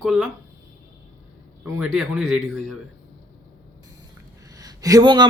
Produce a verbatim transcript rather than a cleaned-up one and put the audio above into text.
করলাম এবং এটি এখনই রেডি হয়ে যাবে। এবং।